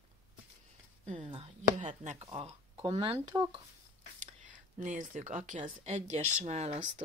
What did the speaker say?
Na, jöhetnek a kommentok. Nézzük, aki az egyes választó.